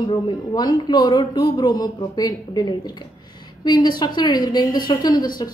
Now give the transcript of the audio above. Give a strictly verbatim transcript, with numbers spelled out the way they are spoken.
Bromine one chloro two bromo propane அப்படின்னு எழுதியிருக்கேன். இப்போ இந்த ஸ்ட்ரக்சர் எழுதியிருக்கேன். இந்த ஸ்ட்ரக்சர் இந்த ஸ்ட்ரக்சர்.